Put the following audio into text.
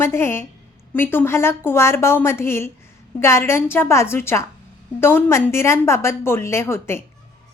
मध्ये मी तुम्हाला कुवारबावमधील गार्डनच्या बाजूच्या दोन मंदिरांबाबत बोलले होते.